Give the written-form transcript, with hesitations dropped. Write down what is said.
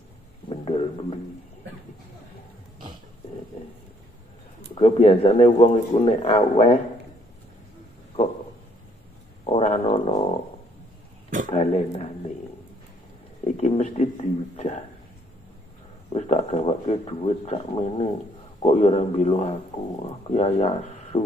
Mendol mburi. Mergo biasane wong iku nek aweh kok ora ana balenane. Iki mesti dihujat. Wis tak gawake dhuwit sakmene kok ya ora mbelo aku, kiai asu.